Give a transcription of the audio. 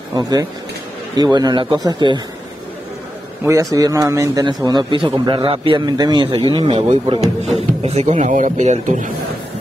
Ok. Y bueno, la cosa es que voy a subir nuevamente en el segundo piso, comprar rápidamente mi desayuno y me voy porque estoy con la hora para ir al tour.